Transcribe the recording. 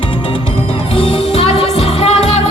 아주 사랑하고.